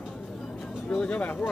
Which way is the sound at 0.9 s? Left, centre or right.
Centre.